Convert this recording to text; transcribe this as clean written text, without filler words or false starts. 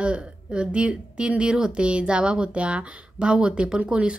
तीन दीर होते, जावा होत्या, भाऊ होते, पण कोणी.